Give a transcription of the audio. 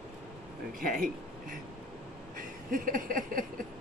Okay.